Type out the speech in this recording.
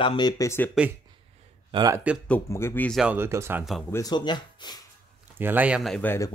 Đam mê PCP. Lại tiếp tục một cái video giới thiệu sản phẩm của bên shop nhé. Thì nay em lại về được.